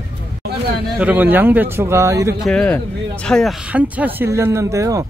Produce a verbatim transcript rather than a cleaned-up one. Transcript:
여러분, 양배추가 이렇게 차에 한 차 실렸는데요.